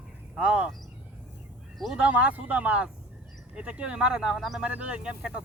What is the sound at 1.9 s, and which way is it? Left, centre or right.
Speech, right.